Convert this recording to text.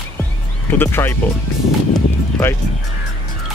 to the tripod, right?